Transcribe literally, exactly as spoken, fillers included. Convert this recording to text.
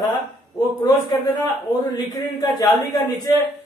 था वो क्लोज कर देना और लिक्विड का जाली का नीचे।